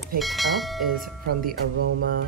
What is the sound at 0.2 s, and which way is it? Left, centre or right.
Speech, centre.